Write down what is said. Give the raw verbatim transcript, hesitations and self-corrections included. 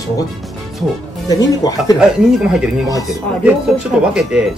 生姜。そう。じゃあニンニクは入ってない。あ、ニンニクも入ってる、ニンニクも入ってる。で、そちょっと分けて。